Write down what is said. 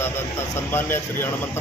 ಆದಂಥ ಸನ್ಮಾನ್ಯ ಶ್ರೀ ಹನುಮಂತ.